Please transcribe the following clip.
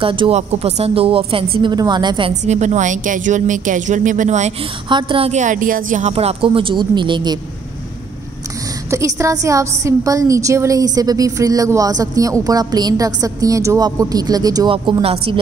का जो आपको पसंद हो, आप फैंसी में बनवाना है फैंसी में बनवाएं, कैजुअल में कैजुअल में बनवाएं, हर तरह के आइडियाज़ यहाँ पर आपको मौजूद मिलेंगे। तो इस तरह से आप सिंपल नीचे वाले हिस्से पे भी फ्रिल लगवा सकती हैं, ऊपर आप प्लेन रख सकती हैं, जो आपको ठीक लगे, जो आपको मुनासिब।